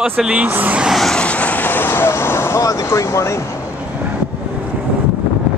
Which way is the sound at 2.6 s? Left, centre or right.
Left.